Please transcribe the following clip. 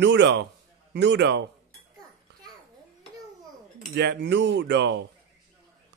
Noodle. Noodle. Yeah, noodle.